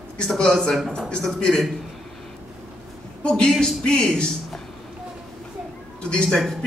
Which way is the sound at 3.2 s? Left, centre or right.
Centre.